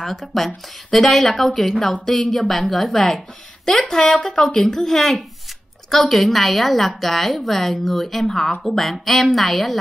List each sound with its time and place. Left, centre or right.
0.0 s a woman's voice: centre
8.3 s speech: centre
8.6 s a woman's voice: centre